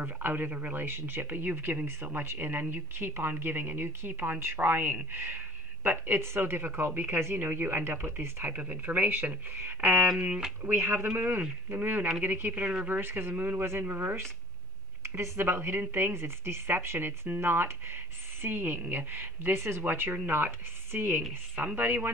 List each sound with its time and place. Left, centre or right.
0.0 s speech: right
0.8 s speech: right
8.5 s speech: right
11.1 s speech: right
19.8 s speech: right